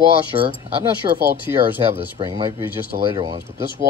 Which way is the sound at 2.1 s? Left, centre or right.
Right.